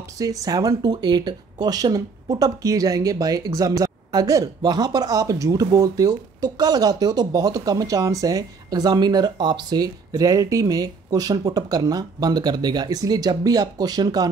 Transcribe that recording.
आपसे 7 to 8 question put up किए जाएंगे बाय एग्जामिनर। अगर वहां पर आप झूठ बोलते हो, तुक्का लगाते हो, तो बहुत कम चांस है एग्जामिनर आपसे रियलिटी में question put up करना बंद कर देगा। इसलिए जब भी आप क्वेश्चन का